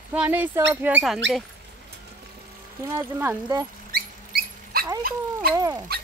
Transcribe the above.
그 안에 있어. 비 와서 안 돼. 비 맞으면 안 돼. 아이고, 왜?